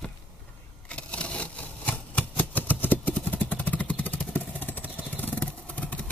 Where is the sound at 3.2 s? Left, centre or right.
Left.